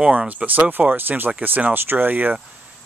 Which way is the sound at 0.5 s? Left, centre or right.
Right.